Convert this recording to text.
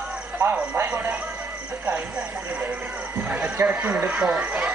ആ, ഒന്നായിക്കോട്ടെ. ഇത് കഴിഞ്ഞ ആഴ്ച കൂടി ഉണ്ടായിരുന്നു. ഇടയ്ക്കിടയ്ക്ക് ഉണ്ട് ഇപ്പോ.